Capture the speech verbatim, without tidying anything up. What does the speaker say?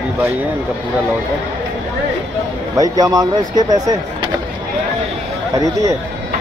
भाई हैं, इनका पूरा लॉट है। भाई क्या मांग रहे हो इसके पैसे? खरीदी है?